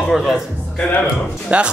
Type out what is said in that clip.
Wordt wat. Kan je hebben, hoor. Ja.